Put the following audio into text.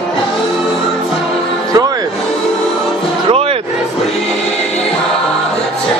Throw it! Throw it!